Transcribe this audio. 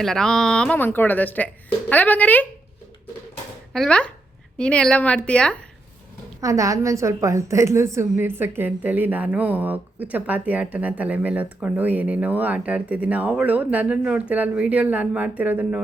ಆರಾಮಾಗಿ ಮಂಕೊಡೋದಷ್ಟೇ ಅಲ್ಲ ಬಂಗಾರಿ, ಅಲ್ವಾ? ನೀನೇ ಎಲ್ಲ ಮಾಡ್ತೀಯಾ? ಅದಾದಮೇಲೆ ಸ್ವಲ್ಪ ಅಳ್ತಾಯಿದ್ಲು, ಸುಮ್ಮನಿರ್ಸೋಕ್ಕೆ ಅಂತೇಳಿ ನಾನು ಚಪಾತಿ ಆಟನ ತಲೆ ಮೇಲೆ ಹೊತ್ಕೊಂಡು ಏನೇನೋ ಆಟ ಆಡ್ತಿದ್ದೀನಿ. ಅವಳು ನನ್ನನ್ನು ನೋಡ್ತಿಲ್ಲ, ಅಲ್ಲಿ ವೀಡಿಯೋಲಿ ನಾನು ಮಾಡ್ತಿರೋದನ್ನು.